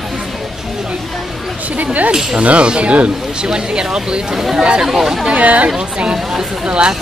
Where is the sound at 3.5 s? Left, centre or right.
Right.